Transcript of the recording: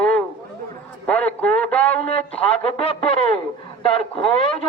পরে গোডাউনে থাকবে পরে তার খোঁজ।